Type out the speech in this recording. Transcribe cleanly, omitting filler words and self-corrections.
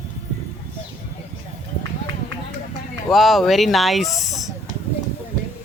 Wow, very nice.